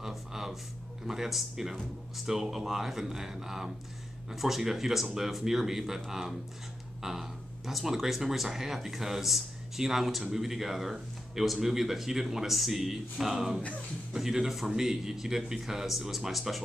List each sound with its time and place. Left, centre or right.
0.0 s speech: centre